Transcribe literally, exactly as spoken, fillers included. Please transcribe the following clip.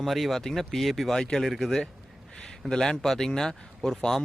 மாதிரி பார்த்தீங்கன்னா பிஏபி வாய்க்கால் இருக்குது. இந்த லேண்ட் பார்த்தீங்கன்னா ஒரு ஃபார்ம்.